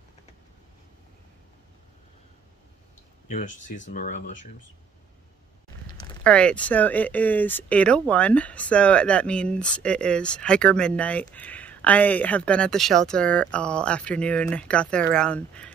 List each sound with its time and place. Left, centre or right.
3.3 s speech: left
6.0 s speech: centre